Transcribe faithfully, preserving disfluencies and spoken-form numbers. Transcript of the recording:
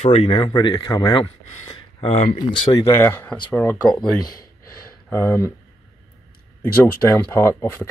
Free now, ready to come out. Um, you can see there, that's where I got the um, exhaust downpipe off the